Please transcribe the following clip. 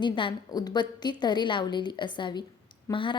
निदान उदबत्ती तरी लावलेली असावी. महाराज.